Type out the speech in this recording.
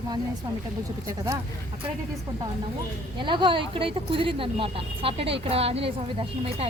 ఆంజనేయ స్వామి temple చూపించా కదా, అక్కడైతే తీసుకుంటా ఉన్నాము. ఎలాగో ఇక్కడైతే కుదిరిందనమాట. సాటర్డే ఇక్కడ ఆంజనేయ స్వామి దర్శనం అయితే.